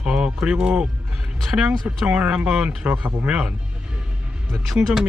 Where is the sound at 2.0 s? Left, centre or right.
Right.